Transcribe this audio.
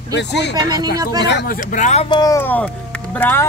Pues sí. Discúlpeme, niño, pero... ¡Bravo! ¡Bravo!